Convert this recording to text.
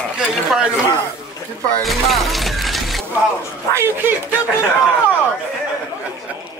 Yeah, you probably the mob. You probably the mob. Why you keep dipping off?